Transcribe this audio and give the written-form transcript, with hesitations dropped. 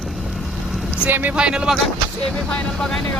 Semi final बघा, semi final बघाय. नाही.